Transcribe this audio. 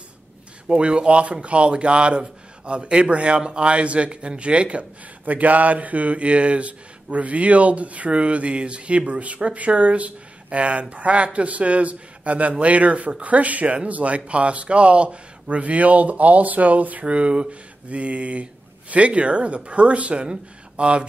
What we often call the God of Abraham, Isaac, and Jacob, the God who is revealed through these Hebrew scriptures and practices, and then later for Christians like Pascal, revealed also through the figure, the person of